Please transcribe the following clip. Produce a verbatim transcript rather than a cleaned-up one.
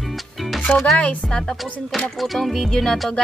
So guys, tatapusin ko na po tong video na to.